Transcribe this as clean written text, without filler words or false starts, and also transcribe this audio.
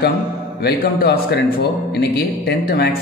வணக்கம், welcome to Oscar info. இன்னைக்கு 10th maths.